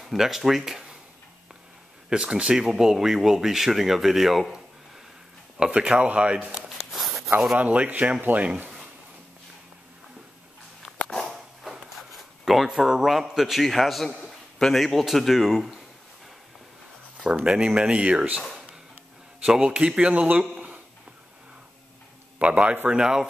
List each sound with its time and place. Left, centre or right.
0.0 s speech: centre
2.0 s speech: centre
5.6 s speech: centre
6.9 s a sound: centre
7.5 s speech: right
11.1 s a sound: centre
12.6 s a man's voice: centre
14.2 s a sound: centre
15.0 s a man's voice: centre
17.5 s speech: centre
19.4 s speech: centre
22.4 s speech: right
22.8 s speech: centre